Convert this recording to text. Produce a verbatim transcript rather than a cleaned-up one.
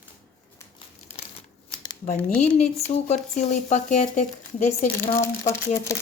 Ванільний цукор, цілий пакетик, десять грам пакетик.